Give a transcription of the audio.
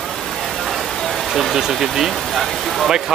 1400 KG. ভাই।